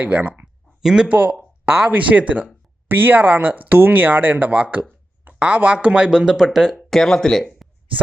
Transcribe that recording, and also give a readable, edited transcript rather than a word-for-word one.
വേണം. ഇന്നിപ്പോൾ ആ വിഷയത്തിന് PR ആണ് തൂങ്ങിയാടേണ്ട വാക്ക്. ആ വാക്കുമായി ബന്ധപ്പെട്ട് കേരളത്തിലെ